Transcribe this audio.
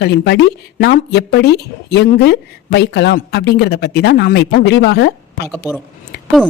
படி நாம் எப்படி எங்கு வைக்கலாம் அப்படிங்கிறத பத்தி தான் நாம இப்போ விரிவாக பார்க்க போறோம். இப்போ